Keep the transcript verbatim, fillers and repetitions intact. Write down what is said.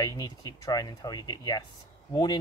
You need to keep trying until you get yes. Warning.